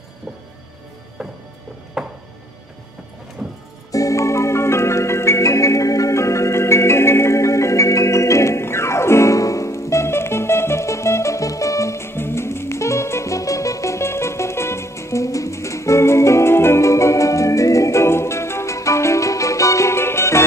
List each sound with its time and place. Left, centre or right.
2.0 s music: centre
3.4 s music: centre
3.9 s music: left